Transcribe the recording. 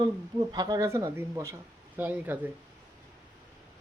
পুরো ফাঁকা গেছে না দিন বসা, তাই কাজে।